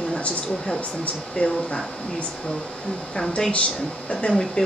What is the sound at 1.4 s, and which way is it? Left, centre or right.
Speech, left.